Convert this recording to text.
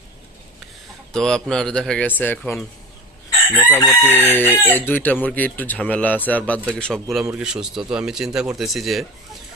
তো আপনার দেখা গেছে এখন মোটামুটি এই দুইটা মুরগি একটু ঝামেলা আছে, আর বাদ বাকি সবগুলা মুরগি সুস্থ। তো আমি চিন্তা করতেছি যে